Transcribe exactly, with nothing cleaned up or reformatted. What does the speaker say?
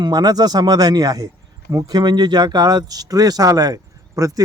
मनाचा समाधानी आहे. मुख्य म्हणजे ज्या काळात स्ट्रेस आला आहे प्रत्येक.